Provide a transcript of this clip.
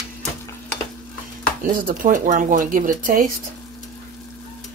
And this is the point where I'm going to give it a taste.